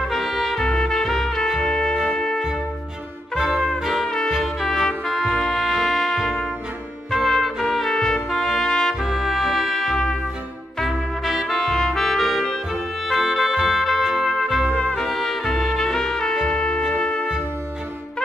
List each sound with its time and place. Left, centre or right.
0.0 s trumpet: centre
1.6 s music: centre
3.3 s music: centre
7.1 s trumpet: centre
9.0 s music: centre
15.0 s trumpet: centre
16.4 s music: centre